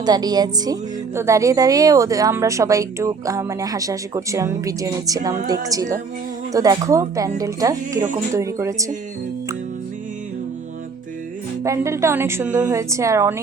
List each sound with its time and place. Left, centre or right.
0.0 s speech: centre
7.9 s speech: right
8.3 s speech: centre
11.6 s speech: centre